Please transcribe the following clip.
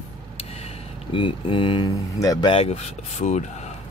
That bag of food.